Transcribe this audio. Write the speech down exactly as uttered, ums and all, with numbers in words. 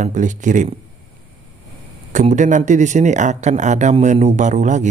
Pilih kirim. Kemudian nanti di sini akan ada menu baru lagi.